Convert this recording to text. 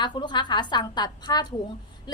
คุณลูกค้าขาสั่งตัดผ้าถุง